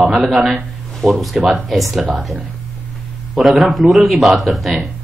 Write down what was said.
Comma लगाना है और उसके बाद एस लगा देना है। और अगर हम प्लूरल की बात करते हैं।